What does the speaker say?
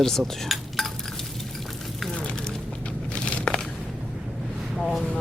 Satıyor.